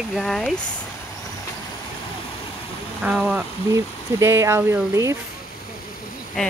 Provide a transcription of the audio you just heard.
Guys, today I will leave.